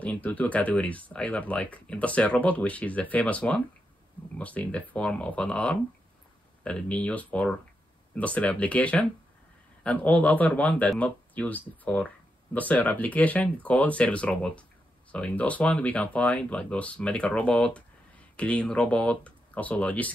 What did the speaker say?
Into two categories, either like industrial robot, which is the famous one, mostly in the form of an arm that is being used for industrial application, and all other one that not used for industrial application called service robot. So in those one we can find like those medical robot, clean robot, also logistic.